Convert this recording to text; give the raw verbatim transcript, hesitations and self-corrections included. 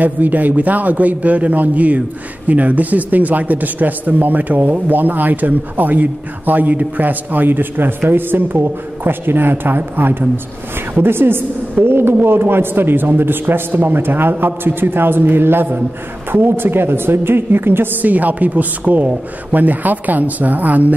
Every day without a great burden on you. You know, this is things like the distress thermometer, or one item, are you, are you depressed, are you distressed? Very simple questionnaire type items. Well, this is all the worldwide studies on the distress thermometer up to two thousand eleven pulled together. So you can just see how people score when they have cancer and